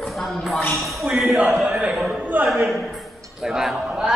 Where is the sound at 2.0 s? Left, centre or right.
Centre.